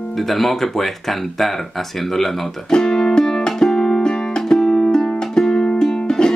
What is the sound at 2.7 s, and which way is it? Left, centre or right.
Music, centre.